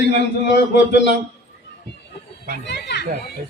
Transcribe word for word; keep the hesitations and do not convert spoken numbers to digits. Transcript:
కోరుతున్నాం.